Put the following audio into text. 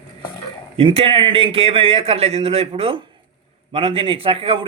ఇంతేనండి, ఇంకేమీ వేయక్కర్లేదు ఇందులో. ఇప్పుడు మనం దీన్ని చక్కగా.